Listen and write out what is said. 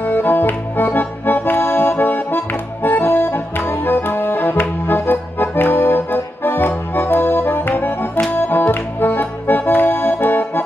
(no speech)